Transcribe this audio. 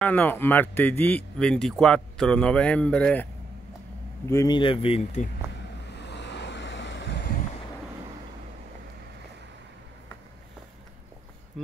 Martedì 24 novembre 2020.